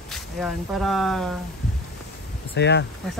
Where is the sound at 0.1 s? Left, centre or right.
Centre.